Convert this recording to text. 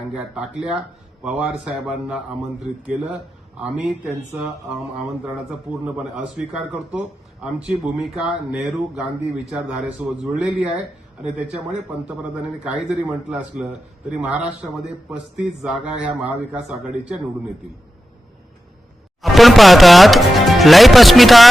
रांग्या टाकल्या, पवार साहेबांना आमंत्रित केलं. आम्ही त्यांचं आमंत्रणाचा पूर्णपणे अस्वीकार करतो. आमची भूमिका नेहरू गांधी विचारधारेसोबत जुळलेली आहे आणि त्याच्यामुळे पंतप्रधानांनी काही जरी म्हटलं असलं तरी महाराष्ट्रामध्ये 35 जागा ह्या महाविकास आघाडीच्या निवडून येतील. आपण पाहतात लाईफ अस्मिता.